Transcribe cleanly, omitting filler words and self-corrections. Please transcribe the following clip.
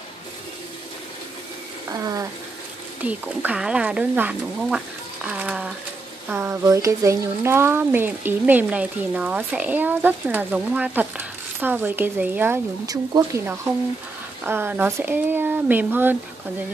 Thì cũng khá là đơn giản đúng không ạ? Với cái giấy nhún nó mềm, ý mềm này thì nó sẽ rất là giống hoa thật. So với cái giấy nhún Trung Quốc thì nó không, nó sẽ mềm hơn. Còn giấy